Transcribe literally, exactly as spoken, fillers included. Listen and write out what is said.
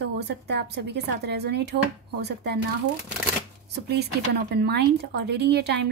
तो हो सकता है आप सभी के साथ रेजोनेट हो, हो सकता है ना हो। So please keep an open mind. और रीडिंग ये टाइम।